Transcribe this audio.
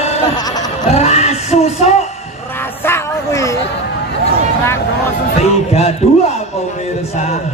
Rasusuk. Rasa kuwi. 3-2 pemirsa.